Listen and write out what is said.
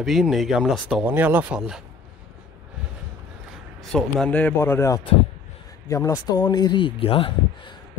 Vi är inne i Gamla stan i alla fall. Så, men det är bara det att Gamla stan i Riga.